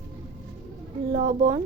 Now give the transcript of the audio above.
লবণ।